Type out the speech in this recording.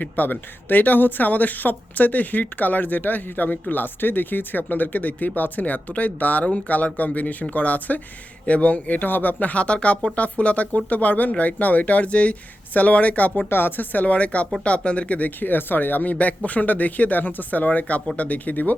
পাবেন। তো এটা হচ্ছে আমাদের সবচাইতে হিট কালার, যেটা সেটা আমি একটু লাস্টেই দেখিয়েছি আপনাদেরকে, দেখতেই পাচ্ছেন এতটাই দারুণ কালার কম্বিনেশন করা আছে। এবং এটা হবে আপনার হাতার কাপড়টা ফুল হাতা করতে পারবেন। রাইট now এটার যেই সালোয়ারের কাপড়টা আছে, সালোয়ারের কাপড়টা আপনাদেরকে দেখিয়ে, সরি আমি ব্যাক পোর্শনটা দেখিয়ে দেন হচ্ছে সালোয়ারের কাপড়টা দেখিয়ে দিব।